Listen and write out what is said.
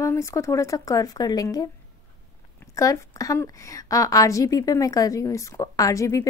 हम इसको थोड़ा सा कर्व कर लेंगे। कर्व हम RGB पे मैं कर रही हूँ इसको, RGB पे।